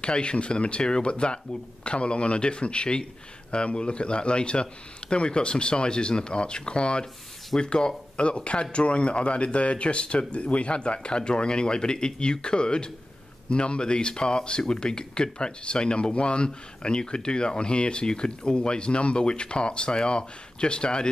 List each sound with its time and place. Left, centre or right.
0.0 s speech: left